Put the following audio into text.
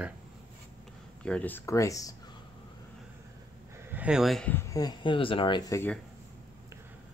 You're a disgrace. Anyway, it was an alright figure.